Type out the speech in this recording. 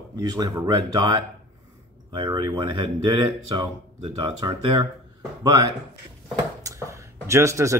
Usually have a red dot. I already went ahead and did it, so the dots aren't there. But just as a